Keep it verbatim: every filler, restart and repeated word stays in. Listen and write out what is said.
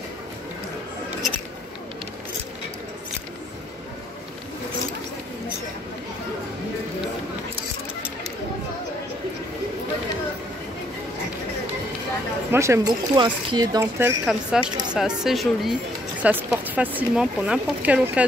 Moi j'aime beaucoup hein, ce qui est dentelle comme ça, je trouve ça assez joli. Ça se porte facilement pour n'importe quelle occasion.